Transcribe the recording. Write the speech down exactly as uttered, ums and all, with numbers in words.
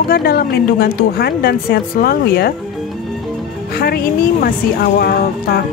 Semoga dalam lindungan Tuhan dan sehat selalu ya. Hari ini masih awal tahun.